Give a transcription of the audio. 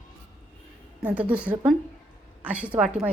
नंतर दुसरं पण अशीच वाटी.